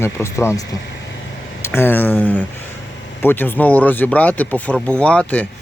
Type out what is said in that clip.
Пространство. Потім знову розібрати, пофарбувати.